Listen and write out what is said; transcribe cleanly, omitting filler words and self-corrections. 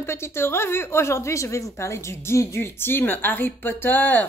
Petite revue, aujourd'hui je vais vous parler du guide ultime Harry Potter.